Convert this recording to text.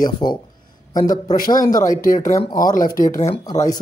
PFO. When the pressure in the right atrium or left atrium rises.